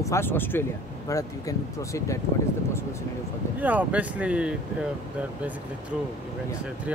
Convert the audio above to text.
First Australia. Bharat, you can proceed that. What is the possible scenario for them? Yeah, basically they're basically through. You can say three.